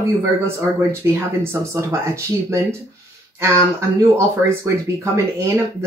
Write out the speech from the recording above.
You Virgos are going to be having some sort of achievement. A new offer is going to be coming in.